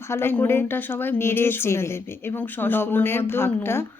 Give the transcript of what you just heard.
ভালো করে নুনটা সবাই নেড়ে চেড়ে দেবে এবং সসগুলোর লবণের মধ্যেও নুন।